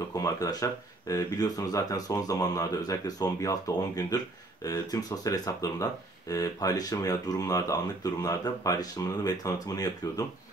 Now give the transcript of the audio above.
.com arkadaşlar. Biliyorsunuz zaten son zamanlarda, özellikle son bir hafta 10 gündür tüm sosyal hesaplarımdan paylaşım veya durumlarda, anlık durumlarda paylaşımını ve tanıtımını yapıyordum.